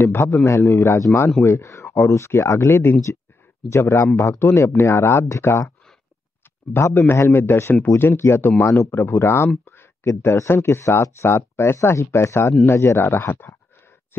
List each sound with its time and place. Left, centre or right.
0.0 s speech: left
1.1 s speech: centre
1.4 s speech: left
6.7 s speech: left